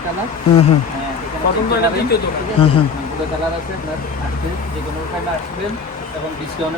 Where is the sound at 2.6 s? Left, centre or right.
Centre.